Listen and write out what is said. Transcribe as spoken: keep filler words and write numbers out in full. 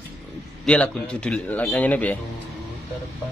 Dia lagu judul nyanyinya piye?